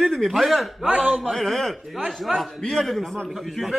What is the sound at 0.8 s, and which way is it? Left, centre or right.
Speech, right.